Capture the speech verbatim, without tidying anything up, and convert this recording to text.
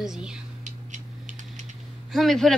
Let me put a